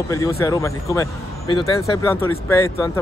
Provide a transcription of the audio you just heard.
Per i tifosi a Roma, siccome vedo sempre tanto rispetto, tanta